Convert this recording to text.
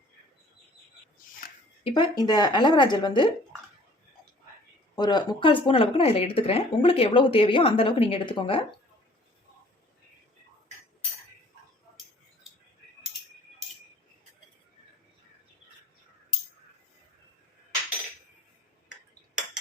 இப்போ இந்த aloe vera gel வந்து ஒரு 3/4 ஸ்பூன் அளவுக்கு நான் இதில் எடுத்துக்கிறேன். உங்களுக்கு எவ்வளவு தேவையோ அந்த அளவுக்கு நீங்கள் எடுத்துக்கோங்க.